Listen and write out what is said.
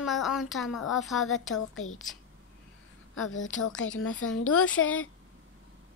On، timer off. هذا التوقيت، هذا التوقيت مثلا ندوسه.